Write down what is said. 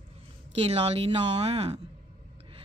Chị lò li nó.